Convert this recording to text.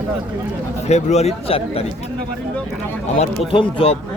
ফেব্রুয়ারির 4 তারিখ আমার প্রথম জব।